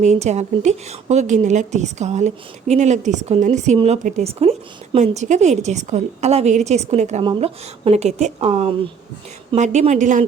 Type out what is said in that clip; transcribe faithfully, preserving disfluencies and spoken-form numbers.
ఏం చేయాలంటే ఒక గిన్నెలోకి తీసుకోవాలి. గిన్నెలోకి తీసుకుని దాన్ని సిమ్లో పెట్టేసుకొని మంచిగా వేడి చేసుకోవాలి. అలా వేడి చేసుకునే క్రమంలో మనకైతే మడ్డి మడ్డి లాంటి.